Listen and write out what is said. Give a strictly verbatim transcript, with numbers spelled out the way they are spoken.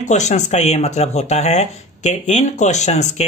Questions का ये मतलब होता है कि इन क्वेश्चंस के।